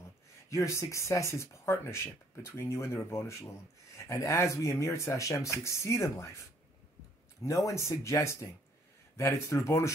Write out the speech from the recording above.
Your success is partnership between you and the Ribbono Shel Olam. And as we, Emir Hashem, succeed in life, no one's suggesting that it's the Ribbono.